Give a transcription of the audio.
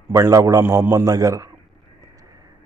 Bandlaguda Mohammed Nagar.